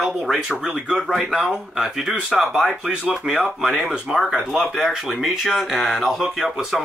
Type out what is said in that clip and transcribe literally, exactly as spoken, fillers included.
Rates are really good right now. Uh, if you do stop by, please look me up. My name is Mark. I'd love to actually meet you, and I'll hook you up with some.